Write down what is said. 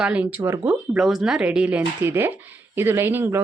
ಇಂಚ್ವರೆಗೂ ಬ್ಲೌಸ್ನ ready length ಇದೆ. ಇದು lining blouse.